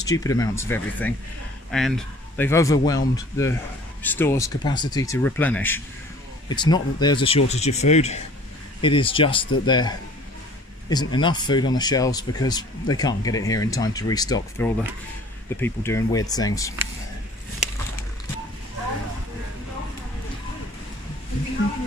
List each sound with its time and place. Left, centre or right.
0.0 s speech: centre